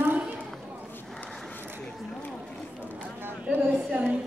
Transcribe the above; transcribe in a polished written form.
Credo che siano in